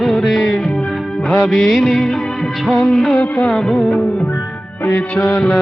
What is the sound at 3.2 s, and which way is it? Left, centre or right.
Music, left.